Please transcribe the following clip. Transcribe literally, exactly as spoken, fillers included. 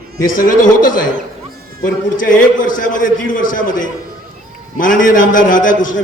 हे सगळं तर होतच आहे, पण पुढच्या एक वर्षामध्ये, दीड वर्षामध्ये माननीय नामदार राधाकृष्ण.